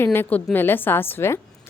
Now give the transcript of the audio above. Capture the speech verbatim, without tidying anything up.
ಎಣ್ಣೆ ಕುದ್ಮೇಲೆ ಸಾಸಿವೆ.